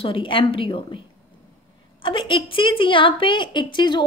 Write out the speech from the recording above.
Sorry embryo में। अब एक चीज यहाँ पे एक चीज।